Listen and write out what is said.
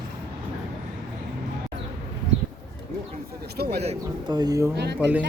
Atau iyo paling.